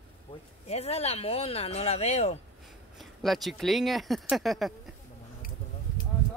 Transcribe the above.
Esa es la mona, no la veo. La chiclín,.